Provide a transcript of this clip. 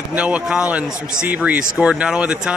Noah Collins from Seabreeze scored not only the